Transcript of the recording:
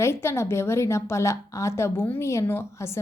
ರೈತನ ಬೆವರಿನ ಫಲ. ಆತ ಭೂಮಿಯನ್ನು.